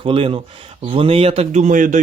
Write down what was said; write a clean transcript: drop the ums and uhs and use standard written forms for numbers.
Хвилину. Вони, я так думаю, дають.